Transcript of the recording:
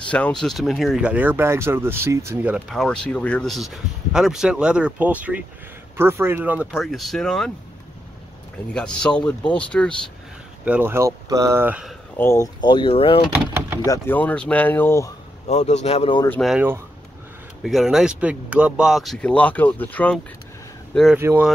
Sound system in here. You got airbags out of the seats, and you got a power seat over here. This is 100% leather upholstery, perforated on the part you sit on, and you got solid bolsters that'll help all year round. You got the owner's manual. Oh, it doesn't have an owner's manual. We got a nice big glove box. You can lock out the trunk there if you want.